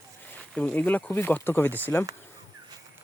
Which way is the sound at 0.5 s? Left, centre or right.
Centre.